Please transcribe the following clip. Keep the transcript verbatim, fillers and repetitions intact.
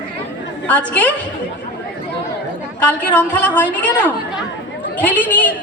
আজকে? কালকে রং খেলা হয়নি কেন? খেলিনি।